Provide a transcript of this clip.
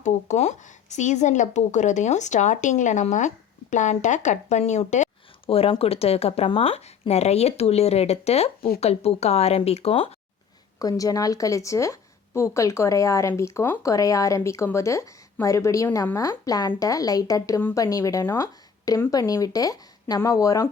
பூக்கும். சீசனில் பூக்கிறதையும் ஸ்டார்டிங்கில் நம்ம பிளான்ட்டை கட் பண்ணி விட்டு உரம் கொடுத்ததுக்கப்புறமா நிறைய துளிர் எடுத்து பூக்கள் பூக்க ஆரம்பிக்கும். கொஞ்ச நாள் கழித்து பூக்கள் குறைய ஆரம்பிக்கும். குறைய ஆரம்பிக்கும் போது மறுபடியும் நம்ம பிளான்ட்டை லைட்டாக ட்ரிம் பண்ணி விடணும். ட்ரிம் பண்ணிவிட்டு நம்ம உரம்.